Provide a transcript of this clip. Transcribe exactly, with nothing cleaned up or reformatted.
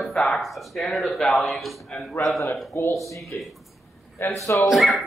Facts, a standard of values, and rather than a goal seeking. And so.